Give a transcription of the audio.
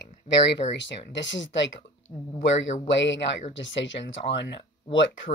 Very, very soon. This is like where you're weighing out your decisions on what